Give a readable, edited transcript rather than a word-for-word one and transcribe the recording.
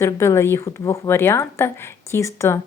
Зробила їх у двох варіантах. Тісто.